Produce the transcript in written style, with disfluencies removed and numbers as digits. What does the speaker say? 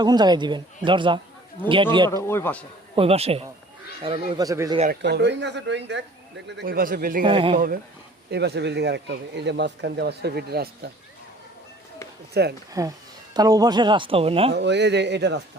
কোন জায়গায় দিবেন দরজা? গেট গেট ওই পাশে। ওই পাশে। কারণ ওই পাশে বিল্ডিং আরেকটা হবে, ওই পাশে বিল্ডিং আরেকটা হবে, এই পাশে বিল্ডিং আরেকটা হবে। এই যে মাঝখান দিয়ে আমার 6 ফিট রাস্তা, বুঝছেন? হ্যাঁ, তাহলে ও পাশের রাস্তা হবে না? ওই এই যে এটা রাস্তা।